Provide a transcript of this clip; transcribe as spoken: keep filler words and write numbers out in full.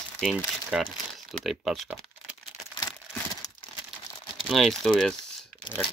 pięć kart, tutaj paczka. No i z tyłu jest.